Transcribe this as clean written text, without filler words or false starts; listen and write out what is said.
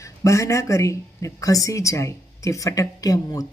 બહાના કરીને ખસી જાય તે ફટક્યા મોતી.